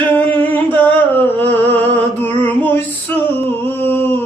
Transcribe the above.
Başında durmuşsun.